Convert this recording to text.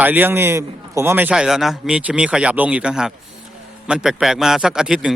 ายเลี้ยงนี่ผมว่าไม่ใช่แล้วนะมีขยับลงอีกต่างหาก มันแปลกๆมาสักอาทิตย์หนึ่ง